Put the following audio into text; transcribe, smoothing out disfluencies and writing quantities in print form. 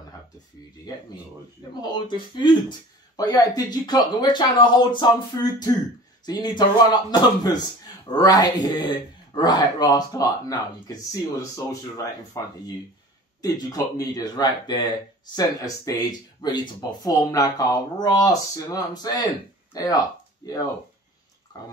Have the food, you get me? Let me hold the food. But yeah, DigiClock? We're trying to hold some food too. So you need to run up numbers right here, right, Ross Clark. Now you can see all the socials right in front of you. DigiClock Media's right there, center stage, ready to perform like a Ross. You know what I'm saying? They are. Yo.